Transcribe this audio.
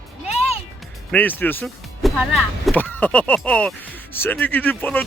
Ne? Ne istiyorsun? Para. Seni gidip bana.